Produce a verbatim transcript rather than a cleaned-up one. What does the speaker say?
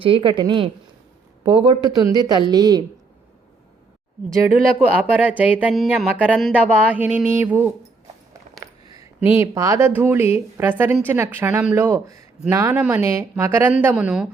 చీకటిని పోగొట్టుతుంది తల్లి. జడులకు అపర చైతన్య మకరందవాహిని నీవు. నీ పాదధూళి ప్రసరించిన క్షణంలో జ్ఞానమనే మకరందమును.